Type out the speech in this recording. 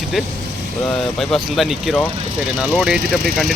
பைபாஸில் தான் நிற்கிறோம். சரி, நான் லோடு ஏற்றிட்டு அப்படியே கண்டினியூ.